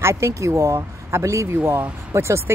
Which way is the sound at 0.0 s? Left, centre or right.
Right.